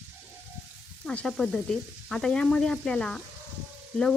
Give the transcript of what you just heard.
अशा पद्धतीत. आता यामध्ये आपल्याला लवंग.